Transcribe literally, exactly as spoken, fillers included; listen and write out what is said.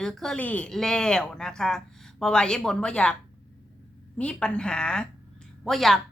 รือเคอรี่แล้วนะคะ เพราะว่ายายบนบ่อยาก มีปัญหา บ่อยาก